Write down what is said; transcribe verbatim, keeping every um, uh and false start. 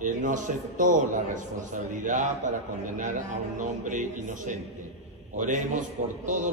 Él no aceptó la responsabilidad para condenar a un hombre inocente. Oremos por todos.